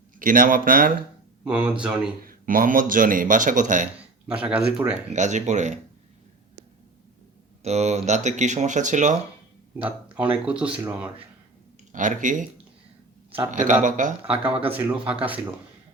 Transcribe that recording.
কি নাম আপনার? মোহাম্মদ জনি। মোহাম্মদ জনি, বাসা কোথায়? বাসা গাজীপুরে। গাজীপুরে। তো দাঁতে কি সমস্যা ছিল? দাঁত অনেক উঁচু ছিল আমার। আর কি? আঁকা চারটে দাঁত বাঁকা? আঁকা বাঁকা ছিল, ফাঁকা ছিল।